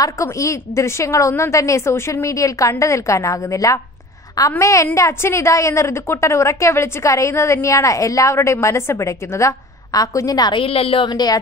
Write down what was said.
ആർക്കും ഈ ദൃശ്യങ്ങളൊന്നും തന്നെ സോഷ്യൽ മീഡിയയിൽ കണ്ടു നിൽക്കാനാകുന്നില്ല. അമ്മേ, എന്റെ അച്ഛനിതാ എന്ന് ഋതുക്കുട്ടൻ ഉറക്കെ വിളിച്ച് കരയുന്നത് തന്നെയാണ് എല്ലാവരുടെയും മനസ്സ് പിടയ്ക്കുന്നത്. ആ കുഞ്ഞിനറിയില്ലല്ലോ അവന്റെ.